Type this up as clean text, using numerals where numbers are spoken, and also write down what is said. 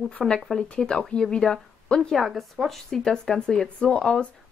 Gut von der Qualität auch hier wieder. Und ja, geswatcht sieht das Ganze jetzt so aus.